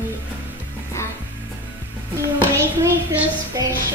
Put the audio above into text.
You make me feel special.